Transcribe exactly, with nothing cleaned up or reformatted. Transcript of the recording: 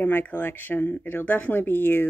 In my collection. It'll definitely be used.